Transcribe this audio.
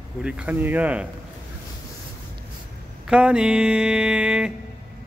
우리 카니가, 카니.